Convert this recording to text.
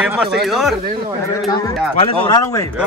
Es más seguidor. ¿Cuáles sobraron, güey?